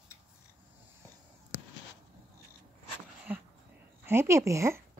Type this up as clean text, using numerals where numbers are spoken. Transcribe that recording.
Hi, Bear Bear.